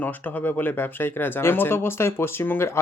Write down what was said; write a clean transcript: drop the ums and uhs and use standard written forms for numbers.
নষ্ট হবে বলে ব্যবসায়িকরা জানাচ্ছেন। এমত অবস্থায় পশ্চিমবঙ্গের।